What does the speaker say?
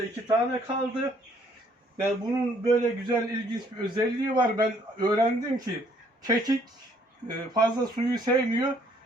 İki tane kaldı. Yani bunun böyle güzel ilginç bir özelliği var. Ben öğrendim ki kekik fazla suyu sevmiyor.